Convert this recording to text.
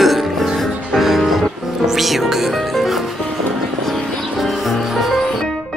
Real good.